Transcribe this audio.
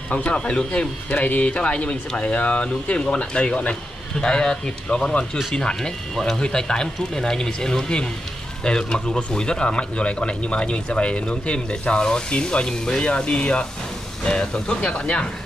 Không, chắc là phải nướng thêm. Thế này thì chắc là anh em mình sẽ phải nướng thêm các bạn ạ. Đây các bạn này, cái thịt nó vẫn còn chưa chín hẳn đấy, gọi là hơi tái tái một chút nên là anh em mình sẽ nướng thêm. Đây, mặc dù nó sủi rất là mạnh rồi này các bạn này, nhưng mà anh em mình sẽ phải nướng thêm để chờ nó chín rồi mình mới đi để thưởng thức nha các bạn nha.